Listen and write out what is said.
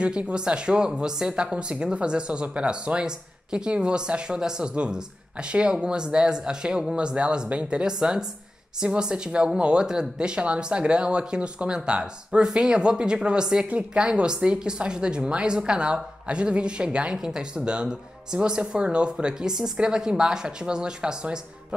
O que que você achou? Você está conseguindo fazer suas operações? O que que você achou dessas dúvidas? Achei algumas delas bem interessantes. Se você tiver alguma outra, deixa lá no Instagram ou aqui nos comentários. Por fim, eu vou pedir para você clicar em gostei, que isso ajuda demais o canal, ajuda o vídeo a chegar em quem está estudando. Se você for novo por aqui, se inscreva aqui embaixo, ativa as notificações para